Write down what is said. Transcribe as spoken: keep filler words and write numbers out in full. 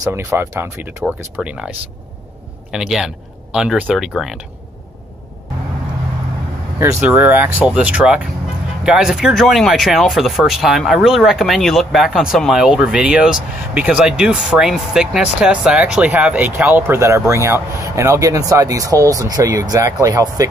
seventy-five pound-feet of torque is pretty nice. And again, under thirty grand. Here's the rear axle of this truck. Guys, if you're joining my channel for the first time, I really recommend you look back on some of my older videos because I do frame thickness tests. I actually have a caliper that I bring out, and I'll get inside these holes and show you exactly how thick